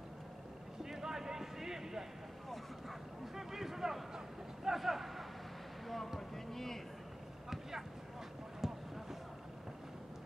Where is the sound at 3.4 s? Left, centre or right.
Centre.